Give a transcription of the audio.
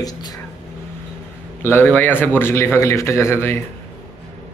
लग रही भाई ऐसे बुर्ज खलीफा की लिफ्ट जैसे तो ये।